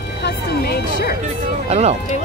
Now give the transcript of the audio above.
Custom-made shirts. I don't know.